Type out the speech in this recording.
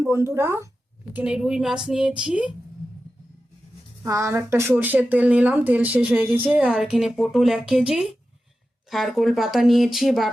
বন্ধুরা, এখানে রুই মাছ নিয়েছি, আর একটা সর্ষের তেল নিলাম, তেল শেষ হয়ে গেছে। আর এখানে পটল 1 কেজি, খারকোল পাতা নিয়েছি।